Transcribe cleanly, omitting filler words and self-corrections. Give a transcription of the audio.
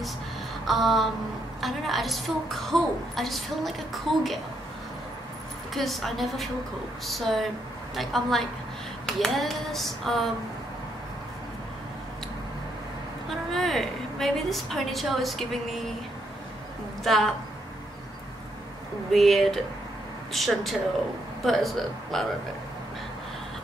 I don't know, I just feel cool. I just feel like a cool girl because I never feel cool. So like I'm like, yes, I don't know, maybe this ponytail is giving me that weird Chantel person. I don't know.